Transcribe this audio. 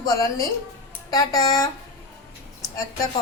বলার নেই। টাটা। একটা।